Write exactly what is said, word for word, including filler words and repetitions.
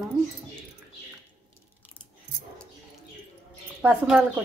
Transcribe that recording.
பசும்பால்.